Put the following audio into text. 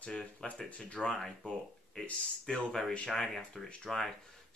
left it to dry, but it's still very shiny after it's dried.